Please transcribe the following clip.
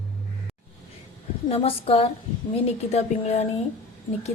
नमस्कार, मी निकिता पिंगळे आणि निकिता.